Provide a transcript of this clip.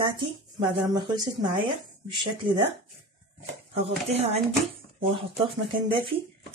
بتاعتي بعد لما خلصت معايا بالشكل ده، هغطيها عندي وهحطها في مكان دافي.